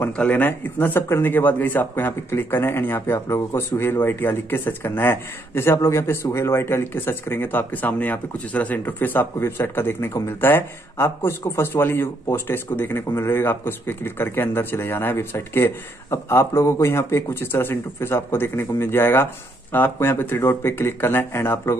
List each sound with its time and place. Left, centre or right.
0.0 s speech: centre